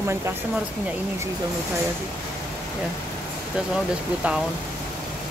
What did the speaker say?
Main custom harus punya ini sih kalau menurut saya sih. Ya, kita soalnya udah 10 tahun.